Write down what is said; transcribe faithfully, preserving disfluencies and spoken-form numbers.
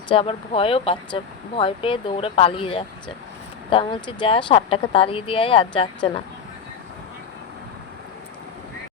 আবার ভয়ও পাচ্ছে, ভয় পেয়ে দৌড়ে পালিয়ে যাচ্ছে। তা আমি বলছি যা, ষাঁড়টাকে তাড়িয়ে দিয়ে আয়, আর যাচ্ছে না।